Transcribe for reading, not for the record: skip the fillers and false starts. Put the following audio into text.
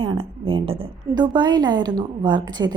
വേണ്ടത്. ദുബായിലായിരുന്നു വർക്ക് ചെയ്തിരുന്നത്.